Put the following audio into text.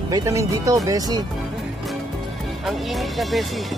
Vitamin D to, Bessie. Ang init na, Bessie.